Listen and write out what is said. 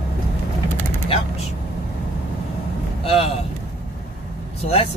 Ouch. So that's